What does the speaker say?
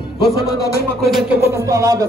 Você manda a mesma coisa que eu com outras palavras.